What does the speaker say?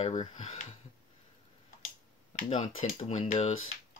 I'm gonna tint the windows.